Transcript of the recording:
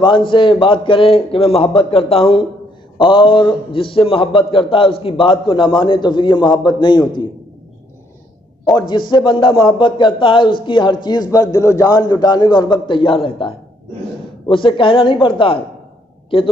ज़बान से बात करें कि मैं मोहब्बत करता हूँ और जिससे मोहब्बत करता है उसकी बात को ना माने तो फिर ये मोहब्बत नहीं होती है। और जिससे बंदा मोहब्बत करता है उसकी हर चीज़ पर दिलो जान लुटाने को हर वक्त तैयार रहता है, उससे कहना नहीं पड़ता है कि।